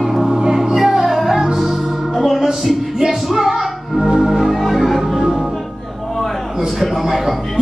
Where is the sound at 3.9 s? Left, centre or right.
Right.